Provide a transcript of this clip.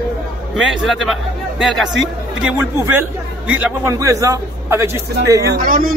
Men senatè Nenel Cassy, li gen pou l pwouve l, l ap reponn prezan avèk jistis peyi l.